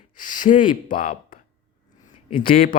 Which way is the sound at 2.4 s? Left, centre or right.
Left.